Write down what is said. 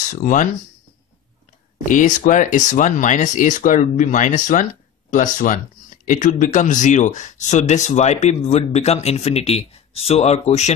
1, a square is 1 minus a square would be minus 1 plus 1. It would become 0. So this yp would become infinity. So our question